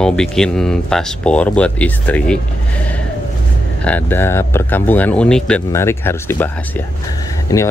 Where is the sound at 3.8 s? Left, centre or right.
Centre.